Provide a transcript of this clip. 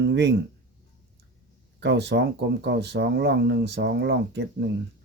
วิ่ง 92 กลม 92 ร่อง 12 ร่อง 71